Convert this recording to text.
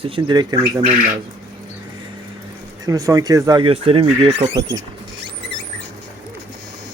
İçin direkt temizlemem lazım. Şunu son kez daha göstereyim, videoyu kapatayım.